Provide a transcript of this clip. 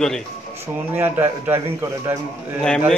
করে? সুমন মিয়া ড্রাইভিং করে, ড্রাইভিং। না, এমনি।